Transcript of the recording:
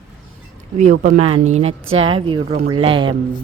วิวประมาณนี้นะจ๊ะ วิวโรงแรม